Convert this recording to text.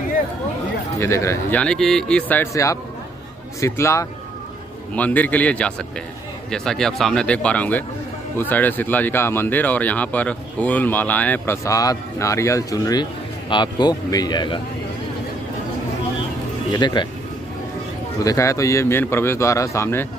ये देख रहे हैं, यानी कि इस साइड से आप शीतला मंदिर के लिए जा सकते हैं। जैसा कि आप सामने देख पा रहे होंगे, उस साइड है शीतला जी का मंदिर और यहाँ पर फूल मालाएं, प्रसाद, नारियल, चुनरी आपको मिल जाएगा। ये देख रहे हैं, तो देखा है तो ये मेन प्रवेश द्वार है सामने।